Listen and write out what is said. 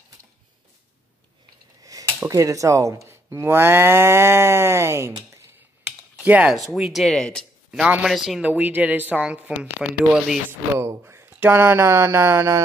Okay, that's all. Wow. Yes, we did it. Now I'm gonna sing the We Did It song from Dually Slow. Da na na na na.